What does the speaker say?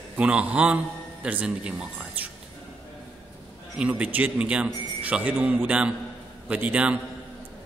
گناهان در زندگی ما خواهد شد. اینو به جد می‌گم، شاهد اون بودم و دیدم.